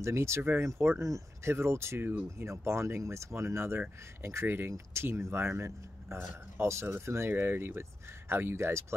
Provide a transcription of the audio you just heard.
The meets are very important, pivotal to, bonding with one another and creating team environment. Also, the familiarity with how you guys play.